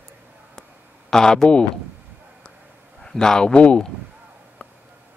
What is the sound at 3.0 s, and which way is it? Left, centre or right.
Speech, centre.